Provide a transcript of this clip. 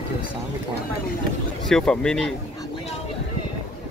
Siêu phẩm mini.